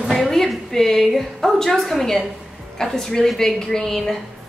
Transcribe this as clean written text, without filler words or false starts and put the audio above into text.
Really big, oh, Joe's coming in. Got this really big green